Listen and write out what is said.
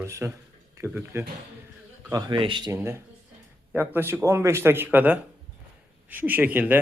Doğrusu köpüklü kahve eşliğinde. Yaklaşık 15 dakikada şu şekilde.